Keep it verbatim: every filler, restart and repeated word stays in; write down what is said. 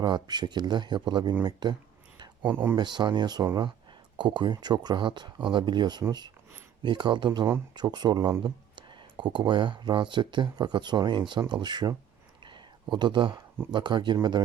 Rahat bir şekilde yapılabilmekte. on on beş saniye sonra kokuyu çok rahat alabiliyorsunuz. İlk aldığım zaman çok zorlandım. Koku bayağı rahatsız etti fakat sonra insan alışıyor. Odada mutlaka girmeden